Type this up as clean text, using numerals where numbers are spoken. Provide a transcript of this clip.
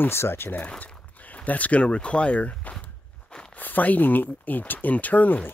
Such an act. That's going to require fighting internally.